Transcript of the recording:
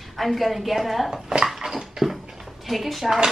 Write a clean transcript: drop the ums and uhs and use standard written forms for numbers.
I'm gonna get up, take a shower.